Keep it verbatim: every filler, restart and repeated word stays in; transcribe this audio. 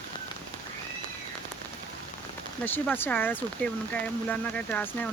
नशीब आज शाळेला सुट्टी आहे म्हणून काय मुलांना काय त्रास नाही.